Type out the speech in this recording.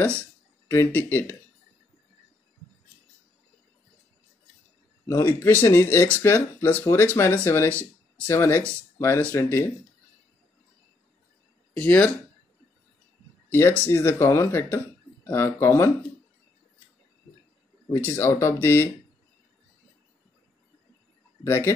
28. Now equation is x square plus 4x minus 7x minus 28. Here x is the common factor, common, which is out of the bracket.